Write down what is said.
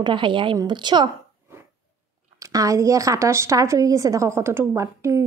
খাইয়া আইম, বুঝছো? আর এদিকে কাটা স্টার্ট হয়ে গেছে, দেখো কতটুকু বাট্টি।